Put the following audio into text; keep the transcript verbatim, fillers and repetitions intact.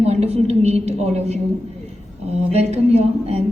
Wonderful to meet all of you. Uh, welcome here and.